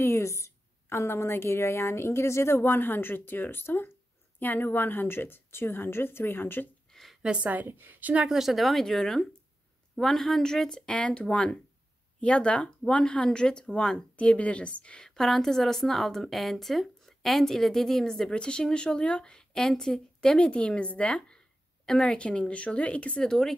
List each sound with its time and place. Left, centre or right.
0.0 s a woman's voice: left
6.9 s a sound: centre
7.2 s a woman's voice: centre
7.4 s a woman's voice: right
8.3 s speech: centre; by 23.3 s left